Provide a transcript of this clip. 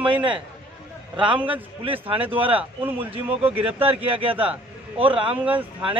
महीने रामगंज पुलिस थाने द्वारा उन मुलजिमों को गिरफ्तार किया गया था और रामगंज थाने।